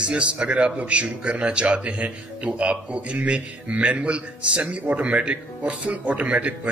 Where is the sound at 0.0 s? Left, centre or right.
Right.